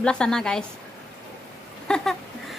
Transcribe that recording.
Sebelah sana guys.